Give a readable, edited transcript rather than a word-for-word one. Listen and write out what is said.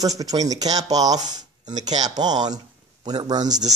Difference between the cap off and the cap on when it runs the